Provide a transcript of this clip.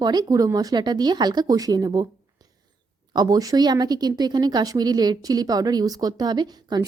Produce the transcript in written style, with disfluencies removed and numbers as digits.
পরে গুঁড়ো মশলাটা দিয়ে হালকা কষিয়ে নেব। অবশ্যই আমাকে কিন্তু এখানে Kashmiri red chilli powder use করতে হবে, কারণ